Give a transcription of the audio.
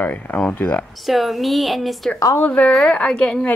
I won't do that. So me and Mr. Oliver are getting ready.